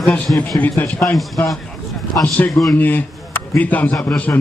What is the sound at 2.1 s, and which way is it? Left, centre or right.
A man's voice, left.